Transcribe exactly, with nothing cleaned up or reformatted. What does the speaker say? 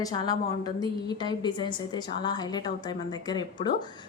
చాలా బాగుంటుంది. ఈ టైప్ డిజైన్స్ అయితే చాలా హైలైట్ అవుతాయి మన దగ్గర ఎప్పుడు.